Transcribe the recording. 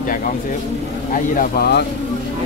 Chào con xíu. A Di Đà Phật.